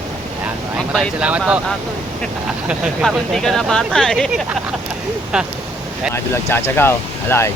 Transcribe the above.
Ayan, maraming maraming salamat po. Parang hindi ka na bata eh. Mga idol, nagtsatsaga oh. Alay.